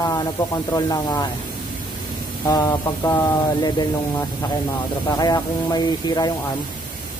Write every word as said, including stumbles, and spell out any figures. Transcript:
Uh, nagko-control ng uh, uh, pagka-level ng uh, sasakyan mga katropa. Kaya kung may sira yung arm,